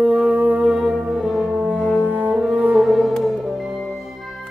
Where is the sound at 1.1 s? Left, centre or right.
Centre.